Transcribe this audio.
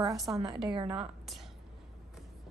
Us on that day or not.